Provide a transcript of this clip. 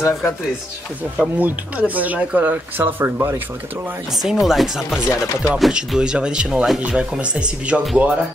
Você vai ficar triste. Eu vou ficar muito. Mas depois, né, se ela for embora, a gente fala que é trollagem. 100 mil likes, rapaziada, pra ter uma parte 2. Já vai deixando o like, a gente vai começar esse vídeo agora.